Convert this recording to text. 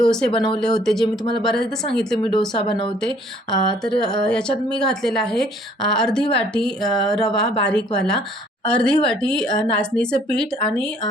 डोसे बनवले होते, जे मी तुम्हाला बऱ्याचदा सांगितले मी डोसा बनवते. तर याच्यात मी घातलेला आहे अर्धी वाटी रवा बारीकवाला, अर्धी वाटी नाचणीचं पीठ आणि.